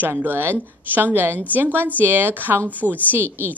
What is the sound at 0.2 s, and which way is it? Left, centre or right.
A woman's voice, right.